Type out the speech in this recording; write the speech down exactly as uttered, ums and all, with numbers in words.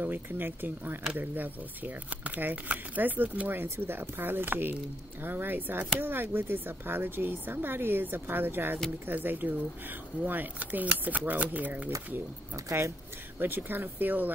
We're connecting on other levels here, okay? Let's look more into the apology. All right, so I feel like with this apology, somebody is apologizing because they do want things to grow here with you, okay? But you kind of feel like